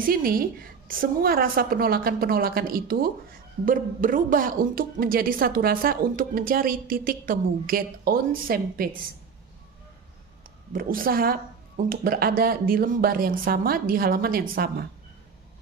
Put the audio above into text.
Sini semua rasa penolakan-penolakan itu berubah untuk menjadi satu rasa untuk mencari titik temu, get on same page. Berusaha untuk berada di lembar yang sama, di halaman yang sama.